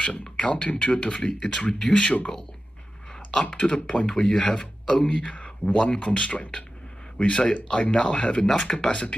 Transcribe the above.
Counterintuitively, it's reduce your goal up to the point where you have only one constraint. We say, I now have enough capacity.